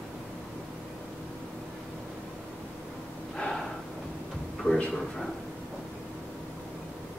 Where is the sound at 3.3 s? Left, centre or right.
Centre.